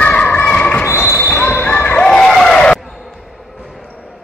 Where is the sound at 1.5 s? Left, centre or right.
Left.